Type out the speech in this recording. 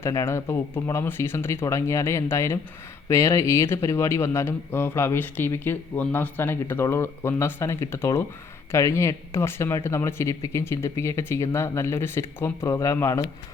തന്നെയാണ്. അപ്പോൾ ഉപ്പും മുളകും സീസൺ 3 തുടങ്ങിയാലേ എന്തായാലും വേറെ ഏത് പരിപാടി വന്നാലും ഫ്ലവേഴ്സ് ടിവിക്ക് ഒന്നാം സ്ഥാനം കിട്ടത്തുള്ളൂ. കഴിഞ്ഞ 8 വർഷമായിട്ട് നമ്മളെ ചിരിപ്പിക്കുകയും ചിന്തിപ്പിക്കുകയൊക്കെ ചെയ്യുന്ന നല്ലൊരു സിറ്റ്കോം പ്രോഗ്രാമാണ്.